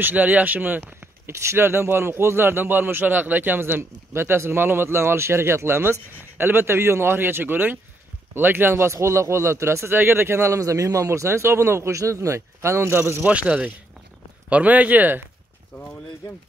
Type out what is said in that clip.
Ishlar yaxshimi? Ikki tishlardan bormi, qo'zlardan bormi, shular haqida akamizdan batafsil ma'lumotlarni olishga harakat qilamiz. Albatta videoni oxirigacha ko'ring. Likelarni bosib qo'llab-quvvatlab turasiz. Agarda kanalimizda mehmon bo'lsangiz, obuna bo'lib qo'yishni unutmang. Qani unda biz boshladik. Hormang aka. Assalomu alaykum.